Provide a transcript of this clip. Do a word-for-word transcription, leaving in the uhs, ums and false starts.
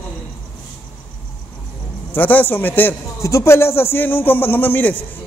Trata de someter. Si tú peleas así en un combate, no me mires.